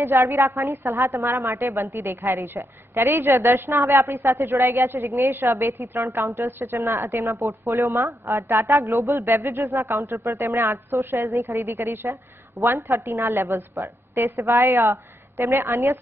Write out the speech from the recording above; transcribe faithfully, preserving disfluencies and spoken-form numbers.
જાળવી રાખવાની સલાહ તમારા માટે બનતી દેખાઈ રહી છે. ત્યારે જ દર્શના હવે આપણી સાથે જોડાઈ ગયા છે. જિગ્નેશ, બે થી ત્રણ કાઉન્ટર્સ છે તેમના તેમના પોર્ટફોલિયોમાં. ટાટા ગ્લોબલ બેવરેજીસના કાઉન્ટર પર તેમણે આઠસો શેર્સની ખરીદી કરી છે વન થર્ટીના લેવલ્સ પર. તે સિવાય તેમણે અન્ય